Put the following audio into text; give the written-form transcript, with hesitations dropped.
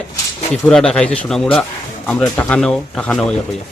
ত্রিপুরা ডাকাইছে সোনামুড়া, আমরা টাকা নেও টাকা নেও ইয়া কইয়া।